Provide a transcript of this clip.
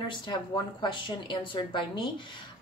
To have one question answered by me.